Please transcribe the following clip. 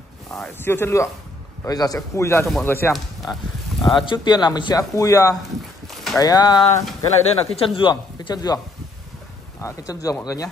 Siêu chất lượng. Bây giờ sẽ khui ra cho mọi người xem. Trước tiên là mình sẽ khui cái này, đây là cái chân giường, cái chân giường. Cái chân giường mọi người nhé.